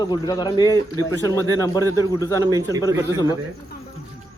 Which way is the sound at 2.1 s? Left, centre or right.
Centre.